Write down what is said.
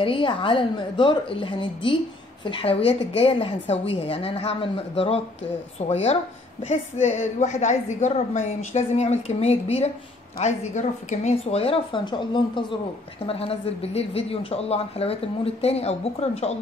على المقدار اللي هنديه في الحلويات الجاية اللي هنسويها. يعني أنا هعمل مقدارات صغيرة بحيث الواحد عايز يجرب، ما مش لازم يعمل كمية كبيرة، عايز يجرب في كمية صغيرة. فان شاء الله انتظروا، احتمال هنزل بالليل فيديو ان شاء الله عن حلويات المولد تاني أو بكره ان شاء الله.